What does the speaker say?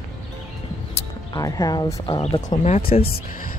I have the clematis.